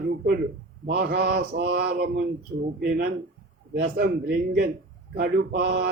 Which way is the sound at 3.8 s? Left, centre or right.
Right.